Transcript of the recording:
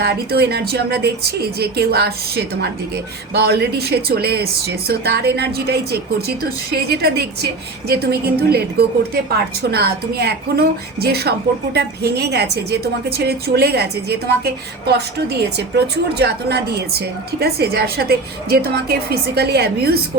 তারই তো এনার্জি আমরা দেখছি যে কেউ আসছে তোমার দিকে বা অলরেডি সে চলে এসছে। সো তার এনার্জিটাই চেক করছি। তো সে যেটা দেখছে যে তুমি কিন্তু let go করতে পারছো না, তুমি এখনও যে সম্পর্কটা ভেঙে গেছে, যে তোমাকে ছেড়ে চলে গেছে, যে তোমাকে কষ্ট দিয়েছে, প্রচুর যাতনা দিয়েছে, ঠিক আছে, যার সাথে যে তোমাকে ফিজিক্যালি অ্যাবিউজ।